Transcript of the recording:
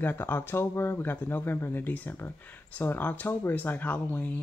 We got the October, we got the November, and the December. So in October, it's like Halloween.